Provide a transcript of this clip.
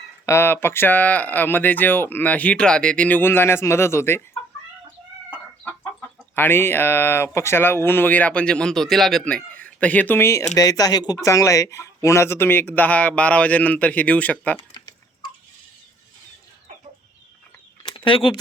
पक्षामध्ये जे हीट राहते ती निघून जाण्यास मदत होते आणि पक्षाला ऊन वगैरे आपण जे म्हणतो ते लागत नाही. तर हे तुम्ही द्यायचं आहे, खूप चांगलं आहे. उन्हाचं तुम्ही एक 10-12 वाजेनंतर हे देऊ शकता. तर हे खूप.